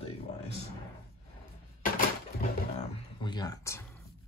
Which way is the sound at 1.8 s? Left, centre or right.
Left.